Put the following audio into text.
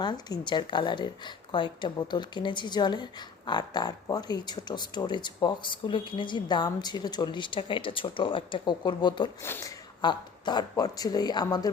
3-4 কালারের কয়েকটা বোতল কিনেছি জলের। আর তারপর এই ছোট স্টোরেজ বক্সগুলো কিনেছি, দাম ছিল 40 টাকা। এটা ছোট একটা কোকোর বোতল। আর তারপর ছিল এই আমাদের।